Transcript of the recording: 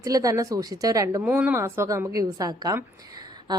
തന്നെ സൂക്ഷിച്ച 2-3 മാസമൊക്കെ നമുക്ക് യൂസ് ആക്കാം.